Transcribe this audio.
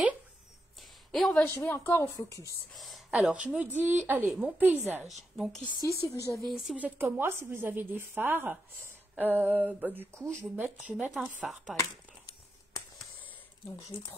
Et on va jouer encore au focus. Alors, je me dis, allez, mon paysage. Donc ici, si vous êtes comme moi, si vous avez des phares, du coup, je vais mettre un phare, par exemple. Donc, je vais